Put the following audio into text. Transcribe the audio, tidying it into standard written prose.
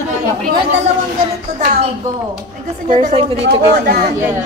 Yan, dalawang ganito daw. Go. Ay, gusto niya First time ko dito, guys. Oo, dalawang ganito.